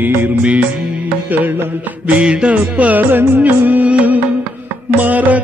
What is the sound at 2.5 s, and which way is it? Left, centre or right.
Music, right.